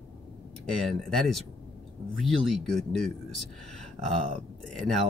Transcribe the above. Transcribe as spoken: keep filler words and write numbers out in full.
And that is really good news. Uh, now,